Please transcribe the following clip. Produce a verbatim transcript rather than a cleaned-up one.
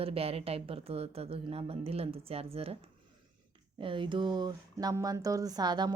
ಬೇರೆ ಟೈಪ್ ಬರ್ತದಂತ, ಅದು ಇನ್ನೂ ಬಂದಿಲ್ಲಂತ ಚಾರ್ಜರ್. ಇದು ನಮ್ಮಂಥವ್ರದ್ದು ಸಾದಾ.